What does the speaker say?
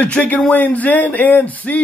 The chicken wings in and see.